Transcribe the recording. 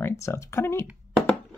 Right? So it's kind of neat.